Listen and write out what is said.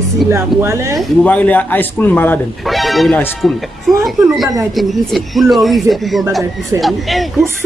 Sila pou ale. Depi w pa rele high school, m pa ladann. Fò w rele high school. Fò w aprann yon bagay tou wi pitit, pou lè w rive pou gen yon bagay pou fè wi. Ou.